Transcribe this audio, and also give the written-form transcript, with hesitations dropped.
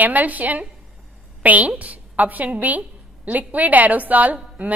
Emulsion paint, option B liquid aerosol.